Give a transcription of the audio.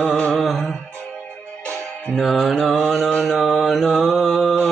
No, no, no, no, no.